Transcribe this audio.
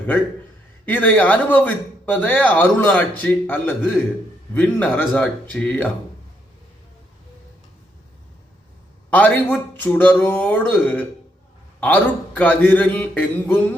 இதை அனுபவிப்பதே அருளாட்சி அல்லது விண் அரசாட்சி ஆகும். அறிவு சுடரோடு அருட்கதிரில் எங்கும்